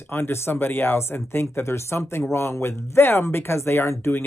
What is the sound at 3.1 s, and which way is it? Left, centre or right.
Speech, left.